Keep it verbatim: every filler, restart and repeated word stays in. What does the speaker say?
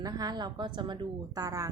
นะคะ เราก็จะมาดูตาราง